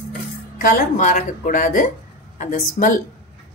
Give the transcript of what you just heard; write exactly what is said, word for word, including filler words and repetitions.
Colour மாறக்கூடாது, அந்த smell.